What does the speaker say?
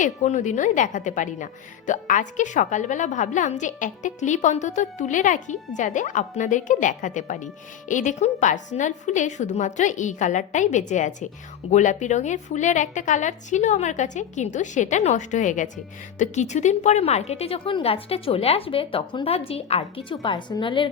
কোনোদিনই দেখাতে পারি না। তো আজকে সকালবেলা ভাবলাম যে একটা ক্লিপ অন্তত তুলে রাখি, যাতে আপনাদেরকে দেখাতে পারি। এই দেখুন, পার্সোনাল ফুলে শুধুমাত্র এই কালারটাই বেঁচে আছে। গোলাপি রঙের ফুলের একটা কালার ছিল আমার কাছে, কিন্তু সেটা নষ্ট হয়ে গেছে। তো কিছুদিন পরে মার্কেটে যখন গাছটা চলে আসবে তখন ভাবছি আর কিছু পার্সোনালের।